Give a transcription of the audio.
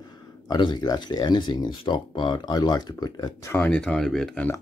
I don't think there's actually anything in stock, but I like to put a tiny, tiny bit, and